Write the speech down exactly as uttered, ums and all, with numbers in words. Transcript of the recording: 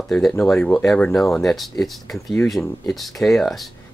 There that nobody will ever know, and that's it's confusion, it's chaos.